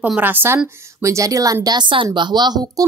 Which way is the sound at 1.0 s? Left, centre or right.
Right.